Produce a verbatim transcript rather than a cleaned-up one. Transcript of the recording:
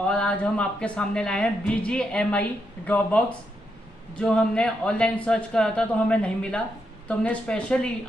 और आज हम आपके सामने लाए हैं B G M I Dropbox, जो हमने ऑनलाइन सर्च करा था तो हमें नहीं मिला, तो हमने स्पेशली।